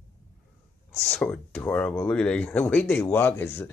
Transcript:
So adorable. Look at that. The way they walk is.